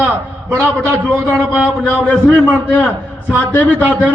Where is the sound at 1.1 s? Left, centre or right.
Right.